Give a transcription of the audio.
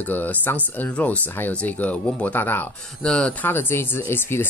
这个 Suns and Rose，还有这个温博大大哦。那他的这一支 SP 的。